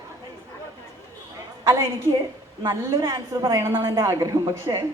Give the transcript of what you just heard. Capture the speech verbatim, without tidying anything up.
അല്ല, എനിക്ക് നല്ലൊരു ആൻസർ പറയണമെന്നാണ് എന്റെ ആഗ്രഹം, പക്ഷേ.